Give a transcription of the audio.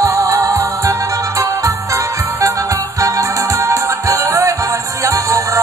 ม่วนเอ้ยม่วนเสียงกบร